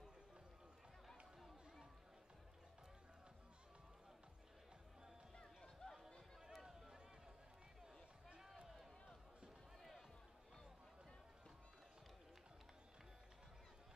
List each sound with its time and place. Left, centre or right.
1.0 s a sound: centre
5.3 s run: left
6.5 s run: centre